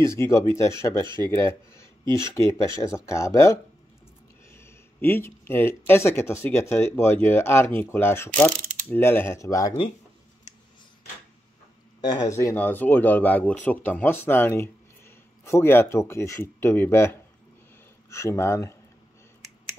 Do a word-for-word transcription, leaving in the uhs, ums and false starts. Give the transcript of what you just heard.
Gigabites sebességre is képes ez a kábel. Így ezeket a szigete vagy árnyékolásokat le lehet vágni. Ehhez én az oldalvágót szoktam használni. Fogjátok, és itt tövibe simán.